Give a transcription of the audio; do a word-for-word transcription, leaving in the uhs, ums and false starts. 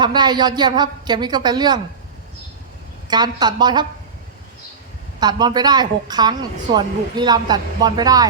ทำได้ยอดเยี่ยมครับ เกมนี้ก็เป็นเรื่อง การตัดบอลครับ ตัดบอลไปได้ หก ครั้ง ส่วนบุรีรัมย์ตัดบอลไปได้